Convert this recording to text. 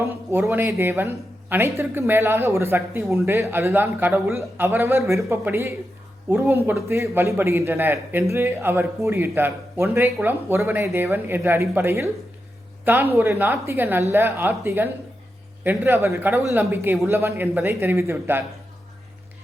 ஒருவனே தேவன், அனைத்திற்கும் மேலாக ஒரு சக்தி உண்டு, அதுதான் கடவுள். அவரவர் விருப்பப்படி உருவம் கொடுத்து வழிபடுகின்றனர் என்று அவர் கூறிவிட்டார். ஒன்றே குலம் ஒருவனே தேவன் என்ற அடிப்படையில் தான் ஒரு நாத்திகன் அல்ல, ஆத்திகன் என்று அவர் கடவுள் நம்பிக்கை உள்ளவன் என்பதை தெரிவித்து விட்டார்.